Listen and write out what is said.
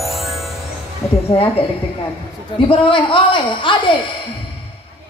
Aduh, saya agak deg-degan. Diperoleh oleh Ade.